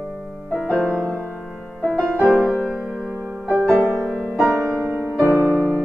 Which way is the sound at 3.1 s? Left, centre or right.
Right.